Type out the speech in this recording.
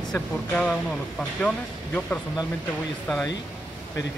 Por cada uno de los panteones, yo personalmente voy a estar ahí.